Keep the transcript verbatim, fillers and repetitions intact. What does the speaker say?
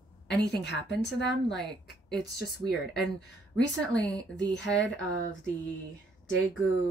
anything happened to them. Like, it's just weird. And recently, the head of the Daegu